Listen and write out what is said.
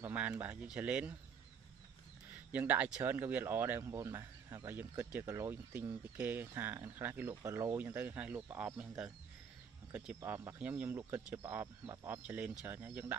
ប្រហែលបាទយើងចលេនយើងដាក់ឲ្យច្រើនក៏វាល្អដែរបងប្អូនបាទហើយបើយើងគិតជាគីឡូយើងទិញពីគេថាខ្លះគេលក់គីឡូអញ្ចឹងទៅខ្លះលក់ប្រអប់អញ្ចឹងទៅគិតជាប្រអប់បាទខ្ញុំលក់គិតជាប្រអប់បាទប្រអប់ចលេនច្រើនយើងដាក់។